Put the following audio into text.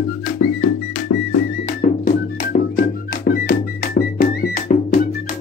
(no speech)